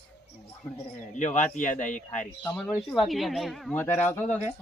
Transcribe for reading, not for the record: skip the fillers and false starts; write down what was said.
લ્યો, વાત યાદ આવી એક હારી. તમને વળી શું વાત યાદ આવી? હું અત્યારે આવતો હતો કે.